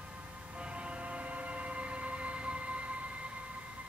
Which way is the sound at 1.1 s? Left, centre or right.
Right.